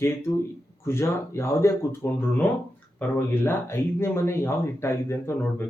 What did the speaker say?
ಕೇತು, ಕುಜ ಯಾವುದೇ ಕೂತ್ಕೊಂಡ್ರು ಪರವಾಗಿಲ್ಲ, ಐದನೇ ಮನೆ ಯಾವ್ದು ಹಿಟ್ಟಾಗಿದೆ ಅಂತ ನೋಡಬೇಕು.